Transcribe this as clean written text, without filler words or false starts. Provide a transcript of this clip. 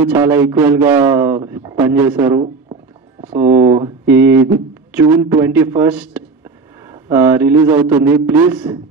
చాలా ఈక్వల్గా పనిచేశారు. సో ఈ June 21 release అవుతుంది. ప్లీజ్.